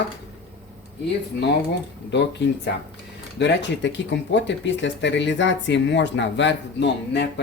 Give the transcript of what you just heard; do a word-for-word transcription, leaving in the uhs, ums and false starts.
І знову до кінця. До речі, такі компоти після стерилізації можна верх дном не